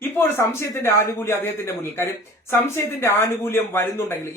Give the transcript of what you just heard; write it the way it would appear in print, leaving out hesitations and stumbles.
ഇപ്പോൾ സംശയത്തിന്റെ ആനുകൂല്യം അദ്ദേഹത്തിന്റെ മുന്നിൽ. കാര്യം സംശയത്തിന്റെ ആനുകൂല്യം വരുന്നുണ്ടെങ്കിൽ